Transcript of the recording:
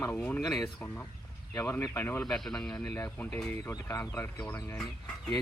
మన ఓన్గానే వేసుకున్నాం. ఎవరిని పని వాళ్ళు పెట్టడం కానీ లేకుంటే ఇటువంటి కాంట్రాక్ట్కి ఇవ్వడం కానీ ఏం.